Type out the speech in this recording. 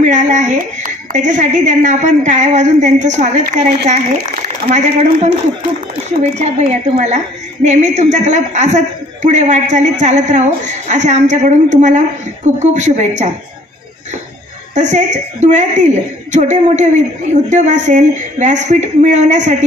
मिळालं आहे, त्याच्यासाठी त्यांना आपण टाळ्या वाजून त्यांचं स्वागत करायचं आहे. माझ्याकडून पण खूप खूप शुभेच्छा भैया तुम्हाला. नेहमी तुमचा क्लब असंच पुढे वाटचालीत चालत राहो अशा आमच्याकडून तुम्हाला खूप खूप शुभेच्छा. तसेच धुळ्यातील छोटे मोठे उद्योग असेल, व्यासपीठ मिळवण्यासाठी.